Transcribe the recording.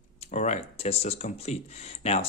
All right, test is complete. Now,